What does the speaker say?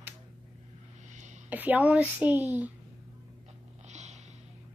If y'all want to see.